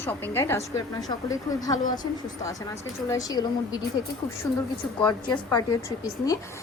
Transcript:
Shopping guide. আজকে আপনারা সকলেই খুবই ভালো আছেন, সুস্থ আছেন। আজকে চলে আসি এলোমোড বিডি থেকে খুব সুন্দর কিছু gorgeous party three piece নিয়ে।